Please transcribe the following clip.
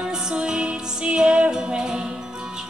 The sweet Sierra range.